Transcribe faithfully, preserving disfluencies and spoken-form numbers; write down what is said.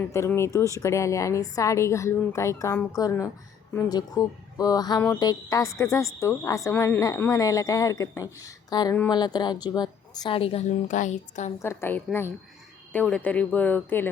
नंतर मी तुळशीकडे आले आणि साडी घालून काही काम करणं म्हणजे खूप हा मोठा एक टास्कच असतो असं म्हणणं म्हणायला काही हरकत नाही, कारण मला तर अजिबात साडी घालून काहीच काम करता येत नाही. तेवढं तरी बरं केलं.